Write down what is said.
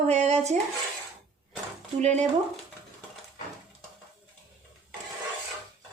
হয়ে গেছে, তুলে নেব।